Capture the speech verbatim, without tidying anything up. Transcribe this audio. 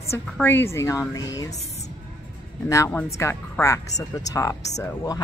Lots of crazing on these. And that one's got cracks at the top, so we'll have